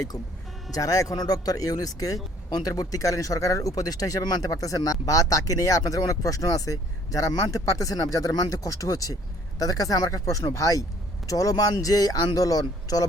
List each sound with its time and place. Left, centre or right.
0.7 s speech: left